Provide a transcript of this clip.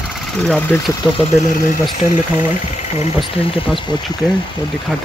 तो ये आप देख सकते हो ऊपर बैनर में बस स्टैंड लिखा हुआ है। तो हम बस स्टैंड के पास पहुंच चुके हैं और दिखाते।